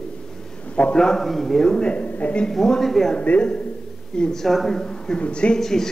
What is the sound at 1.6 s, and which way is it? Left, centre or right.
A man's voice, centre.